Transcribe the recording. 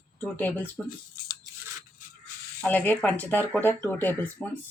2 table spoons. అలాగే పంచదార కూడా 2 టేబుల్ స్పూన్స్.